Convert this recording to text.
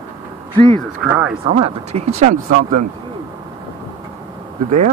Jesus Christ, I'm gonna have to teach him something. Did they